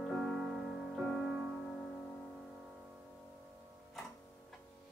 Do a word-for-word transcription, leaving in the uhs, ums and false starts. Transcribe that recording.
(no speech)